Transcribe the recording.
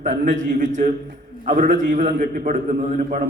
തന്നെ ജീവിച്ച് അവരുടെ ജീവിതം കെട്ടിപ്പടുക്കുന്നതിന് പണം.